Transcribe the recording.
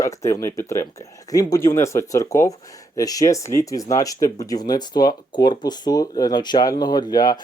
Активної підтримки. Крім будівництва церков, ще слід відзначити будівництво корпусу навчального для